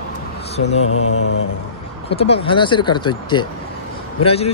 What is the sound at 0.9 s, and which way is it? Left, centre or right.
Mantra, left.